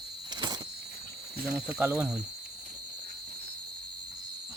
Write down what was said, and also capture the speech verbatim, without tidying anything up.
तिचं मस्त कालवण होईल.